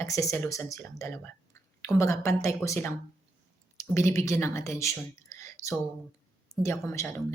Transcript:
Nagseselosan silang dalawa. Kumbaga, pantay ko silang binibigyan ng atensyon. So, hindi ako masyadong